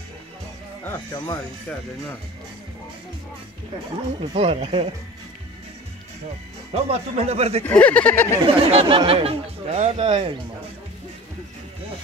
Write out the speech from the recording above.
Ah, kamari, kada na. Fora. No, ma tumen na berde. Kada hej, ma.